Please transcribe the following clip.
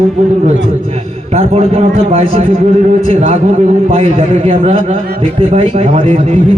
উদ্বোধন রয়েছে। তারপরে দিন অর্থাৎ 22শে ফেব্রুয়ারি রয়েছে রাঘব এবং পায়েল, যাদেরকে আমরা দেখতে পাই আমাদের টিভি।